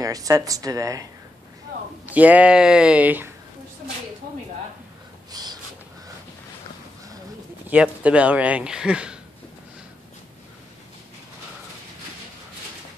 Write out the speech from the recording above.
Our sets today. Oh. Yay! Wish somebody had told me that. Yep, the bell rang.